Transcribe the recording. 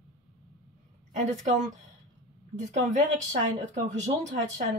En dit kan werk zijn, het kan gezondheid zijn.